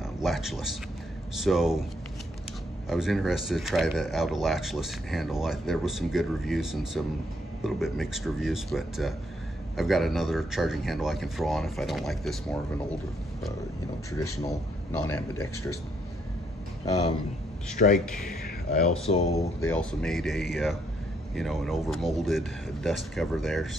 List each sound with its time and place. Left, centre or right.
0.0 s a man's voice: centre
2.9 s speech: centre
14.2 s speech: centre
17.7 s a man's voice: left
19.0 s speech: left
19.7 s speech: centre